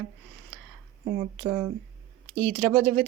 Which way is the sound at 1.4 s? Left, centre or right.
Centre.